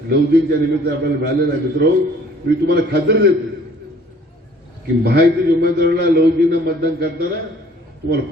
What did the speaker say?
लहुजींच्या निमित्त आपल्याला मिळालेला आहे. मित्र, मी तुम्हाला खात्री देतो की महायुतीच्या उमेदवाराला, लहुजींना मतदान करताना तुम्हाला.